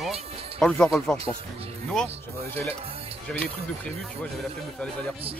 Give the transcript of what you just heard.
Pas plus fort, pas plus fort, je pense. Noah. J'avais des trucs de prévu, tu vois, j'avais la flemme de faire les allers-retours.